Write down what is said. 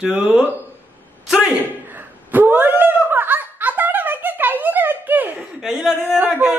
2 3. അതവിടെ വെക്ക്, കയ്യില് വെക്ക്. കയ്യിലധികം നേരം.